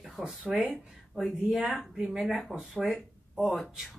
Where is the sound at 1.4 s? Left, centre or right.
Right.